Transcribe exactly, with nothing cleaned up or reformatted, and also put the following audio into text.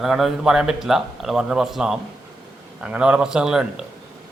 കണ്ടു പറയാൻ പറ്റില്ല, അത് പറഞ്ഞ പ്രശ്നമാവും. അങ്ങനെ പല പ്രശ്നങ്ങളുണ്ട്.